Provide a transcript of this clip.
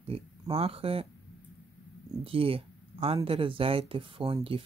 Mache die andere Seite von die.